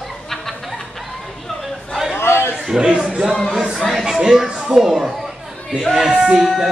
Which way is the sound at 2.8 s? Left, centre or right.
Right.